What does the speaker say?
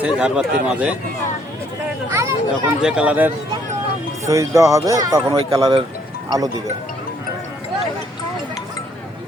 ঝাড়বাতির মাঝে যখন যে কালারের সুইচ দেওয়া হবে তখন ওই কালারের আলো দিবে।